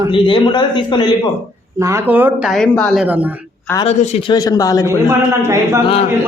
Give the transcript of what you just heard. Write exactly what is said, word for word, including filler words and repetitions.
నీదేముండదు, తీసుకొని వెళ్ళిపో. నాకు టైం బాగాలేదన్న, ఆ రోజు సిచ్యువేషన్ బాగాలేకపోయినా. ఏమన్నా నాకు టైం బాగా.